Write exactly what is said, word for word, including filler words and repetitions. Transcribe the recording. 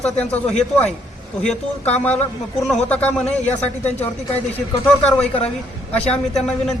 त्यांचा जो हेतू आहे तो हेतू कामाला पूर्ण होता कामा नये, यासाठी त्यांच्यावरती कायदेशीर कठोर कारवाई करावी अशी आम्ही त्यांना विनंती.